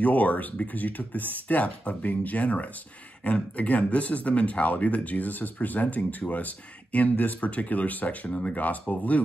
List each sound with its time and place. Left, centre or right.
0.0 s speech: left